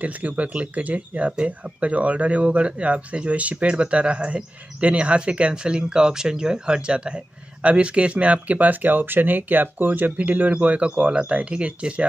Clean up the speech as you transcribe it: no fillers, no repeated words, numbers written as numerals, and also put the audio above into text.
Details के ऊपर click कीजिए। यहाँ पे आपका जो ऑर्डर है वो अगर आपसे जो है शिपेड बता रहा है, then यहाँ से कैंसलिंग का ऑप्शन जो है हट जाता है। अब इस केस में आपके पास क्या ऑप्शन है कि आपको जब भी डिलीवरी बॉय का कॉल आता है, ठीक है, जैसे।